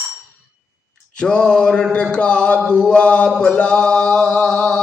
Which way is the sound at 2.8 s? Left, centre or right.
Centre.